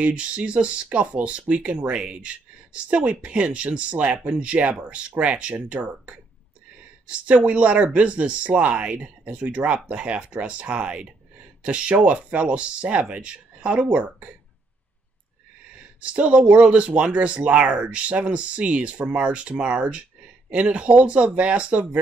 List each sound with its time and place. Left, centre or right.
0.0 s speech: right
16.0 s speech: right